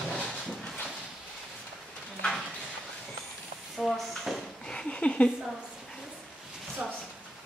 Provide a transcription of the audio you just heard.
Sos. Sos. Sos.